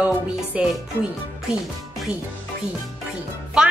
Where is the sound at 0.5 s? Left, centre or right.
Centre.